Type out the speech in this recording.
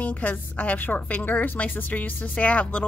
Because I have short fingers. My sister used to say I have little